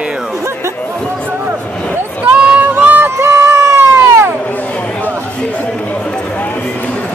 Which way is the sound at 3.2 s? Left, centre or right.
Right.